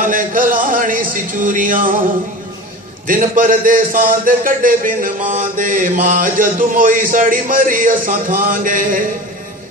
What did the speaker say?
ने खलानी सी चूरियां। दिन परदेसां दे कड्ढे बिन मां दे, मां जदूं मोई साढ़ी मरी असां थां गए।